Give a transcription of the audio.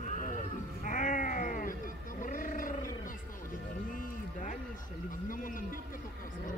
Львы, да, Миша, львы.